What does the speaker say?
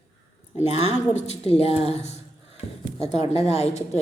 ഞാൻ കുടിച്ചിട്ടില്ല, തൊണ്ട ദാഹിച്ചിട്ട്.